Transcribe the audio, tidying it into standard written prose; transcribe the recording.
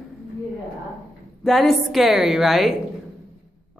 Yeah. That is scary, right?